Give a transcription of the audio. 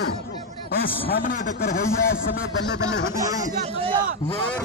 اوہ سامنے ٹکر ہوئی اے، ایس سمیں بلے بلے ہوندی ہوئی۔ زور۔